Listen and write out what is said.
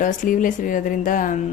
Sleeveless ಇರೋದ್ರಿಂದ.